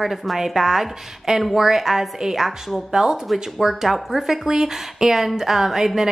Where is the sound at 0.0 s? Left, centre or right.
Centre.